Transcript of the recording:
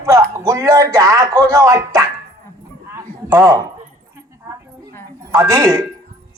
గుళ్ళో దాకున వట్ట. అది.